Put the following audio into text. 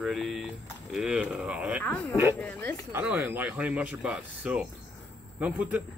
Ready? Yeah. I don't even like doing this one. I don't even like honey mustard by itself. Don't put that.